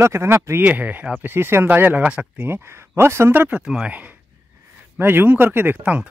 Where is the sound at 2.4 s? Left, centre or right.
Right.